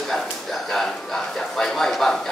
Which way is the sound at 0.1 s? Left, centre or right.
Centre.